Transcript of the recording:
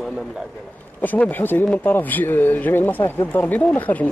امام العدالة. واش هو مبحوث عليه من طرف جميع المصالح ديال الدار البيضاء ولا خارج؟